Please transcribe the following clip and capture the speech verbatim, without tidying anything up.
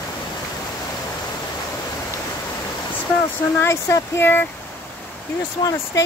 It smells so nice up here. You just want to stay.